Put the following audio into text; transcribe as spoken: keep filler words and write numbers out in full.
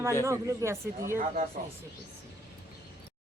সামান্য ওগুলো বেঁচে দিয়ে চিকিৎসা করছি।